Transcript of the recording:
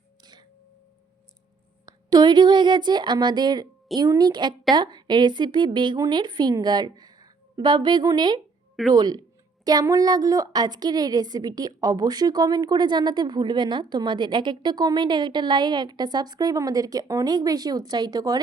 তৈরি হয়ে গেছে আমাদের ইউনিক একটা রেসিপি, বেগুনের ফিঙ্গার বা বেগুনের রোল। কেমন লাগলো আজকের এই রেসিপিটি অবশ্যই কমেন্ট করে জানাতে ভুলবে না। তোমাদের এক একটা কমেন্ট, এক একটা লাইক, এক একটা সাবস্ক্রাইব আমাদেরকে অনেক বেশি উৎসাহিত করে।